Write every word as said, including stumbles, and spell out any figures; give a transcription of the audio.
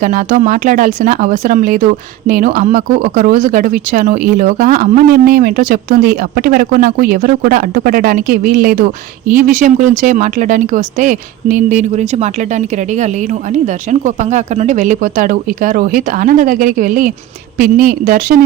నాతో మాట్లాడాల్సిన అవసరం లేదు. నేను అమ్మకు ఒక రోజు గడువిచ్చాను. ఈలోగా అమ్మ నిర్ణయం ఏంటో చెప్తుంది. అప్పటి వరకు నాకు ఎవరూ కూడా అడ్డుపడడానికి వీల్లేదు. ఈ విషయం గురించే మాట్లాడడానికి వస్తే నేను దీని గురించి మాట్లాడడానికి రెడీగా లేను అని దర్శన్ కోపంగా అక్కడి నుండి వెళ్ళిపోతాడు. ఇక రోహిత్ ఆనంద దగ్గరికి వెళ్ళి, పిన్ని, దర్శన్.